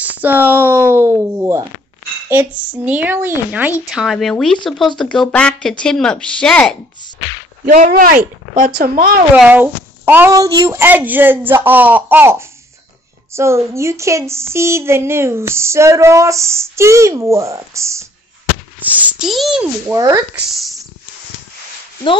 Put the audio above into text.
So, it's nearly nighttime and we're supposed to go back to Tidmouth Sheds. You're right, but tomorrow, all of you engines are off. So you can see the new Sodor Steamworks. Steamworks? No.